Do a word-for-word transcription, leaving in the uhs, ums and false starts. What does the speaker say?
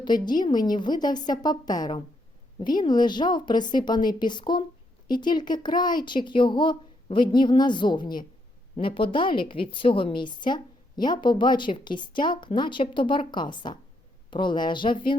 Тоді мені видався папером. Він лежав присипаний піском, і тільки крайчик його виднів назовні. Неподалік від цього місця я побачив кістяк, начебто баркаса. Пролежав він.